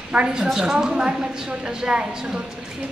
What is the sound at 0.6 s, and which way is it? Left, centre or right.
A woman's voice, centre.